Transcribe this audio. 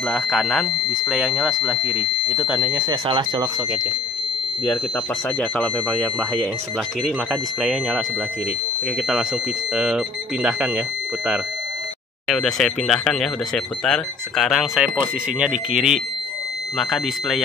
Sebelah kanan, display yang nyala sebelah kiri. Itu tandanya saya salah colok soketnya. Biar kita pas saja, kalau memang yang bahaya yang sebelah kiri, maka displaynya nyala sebelah kiri. Oke, kita langsung pindahkan ya, putar. Udah saya pindahkan ya, udah saya putar. Sekarang saya posisinya di kiri, maka display